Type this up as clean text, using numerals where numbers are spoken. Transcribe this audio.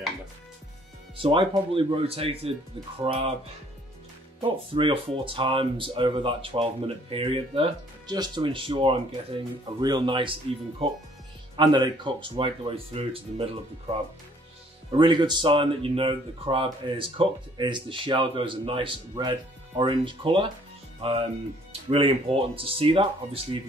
So I probably rotated the crab about 3 or 4 times over that 12-minute period there, just to ensure I'm getting a real nice even cook and that it cooks right the way through to the middle of the crab. A really good sign that you know that the crab is cooked is the shell goes a nice red orange colour. Really important to see that. Obviously, if